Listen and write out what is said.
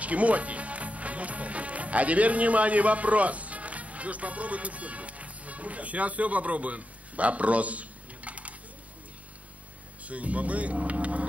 Моти. А теперь, внимание, вопрос. Леш, попробуй хоть что-нибудь. Сейчас все попробуем. Вопрос. Соевые бобы.